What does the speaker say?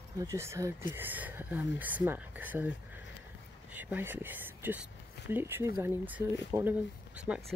I just heard this smack, so she basically just literally ran into one of them, smacked